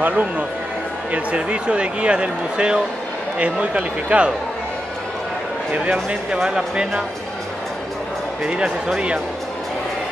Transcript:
Alumnos, el servicio de guías del museo es muy calificado y realmente vale la pena pedir asesoría.